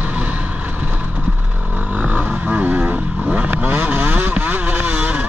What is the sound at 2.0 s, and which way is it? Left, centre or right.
Vehicle, right.